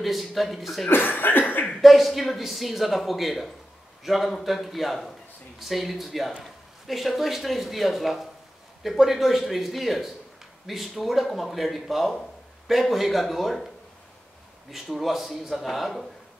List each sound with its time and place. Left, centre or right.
0.0 s speech: centre
0.8 s cough: left
1.8 s speech: centre
14.7 s speech: centre